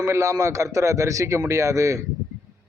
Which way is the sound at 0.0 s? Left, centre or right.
Right.